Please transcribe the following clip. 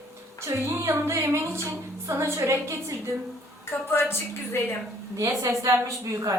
Çayın yanında yemen için sana çörek getirdim. Kapı açık güzelim. Diye seslenmiş büyükanne.